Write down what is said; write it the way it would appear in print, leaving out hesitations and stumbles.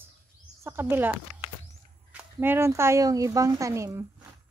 Sa kabila, meron tayong ibang tanim.